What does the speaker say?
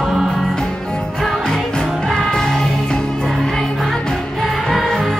เขาให้เท่าไร จะให้มากกว่านั้น